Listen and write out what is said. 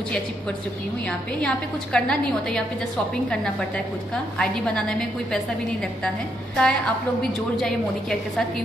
Achieve कर चुकी हूँ। यहाँ पे कुछ करना नहीं होता, यहाँ पे जस्ट शॉपिंग करना पड़ता है। खुद का आईडी बनाने में कोई पैसा भी नहीं लगता है। आप लोग भी जोड़ जाइए मोदी केयर के साथ।